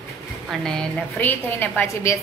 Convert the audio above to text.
અને ફ્રી થઈને પાછી બે.